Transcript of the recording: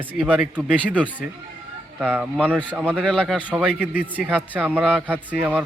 এবার একটু বেশি ধরছে। তা মানুষ আমাদের এলাকার সবাইকে দিচ্ছি, খাচ্ছে, আমরা খাচ্ছি, আমার।